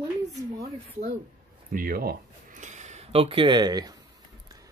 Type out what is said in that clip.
When does water float? Yeah. Okay.